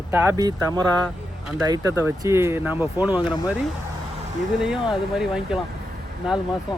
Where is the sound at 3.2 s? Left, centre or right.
Centre.